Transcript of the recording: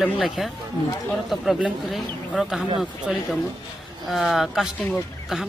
Wnglaikha. Oro to problem kwrwi, oro kaham no choli tongo. Casting bo kaham.